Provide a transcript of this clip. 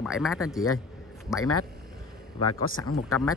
7 m anh chị ơi, 7 m và có sẵn 100 m.